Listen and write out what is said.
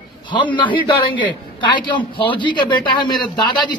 हम नहीं डरेंगे, काहे कि हम फौजी के बेटा है, मेरे दादाजी।